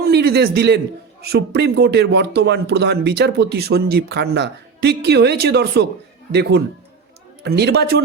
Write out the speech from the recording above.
নির্দেশ দিলেন সুপ্রিম কোর্টের বর্তমান প্রধান বিচারপতি সঞ্জীব খান্না। ঠিক কি হয়েছে দর্শক দেখুন। নির্বাচন।